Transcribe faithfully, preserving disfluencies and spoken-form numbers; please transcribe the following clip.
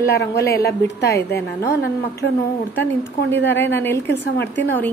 ಎಲ್ಲ ರಂಗೋಲಿ ಎಲ್ಲ ಬಿಡ್ತಾ ಇದ್ದೆ ನಾನು. ನನ್ನ ಮಕ್ಕಳು ನೋಡ್ತಾ ನಿಂತ್ಕೊಂಡಿದ್ದಾರೆ. ನಾನು ಎಲ್ಲಿ ಕೆಲಸ ಮಾಡ್ತೀನಿ ಅವ್ರು.